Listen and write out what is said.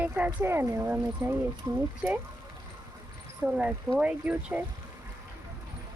નાખ્યા છે અને હવે અમે જઈએ છીએ નીચે. સોલાર ધોવાઈ ગયું છે.